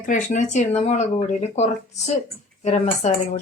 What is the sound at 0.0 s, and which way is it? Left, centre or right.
Speech, left.